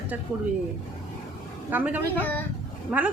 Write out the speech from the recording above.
করবে। কামড়ে কামড়ে খাও, ভালো।